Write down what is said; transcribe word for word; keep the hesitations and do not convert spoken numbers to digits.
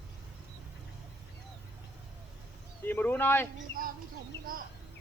พี่มาดูหน่อย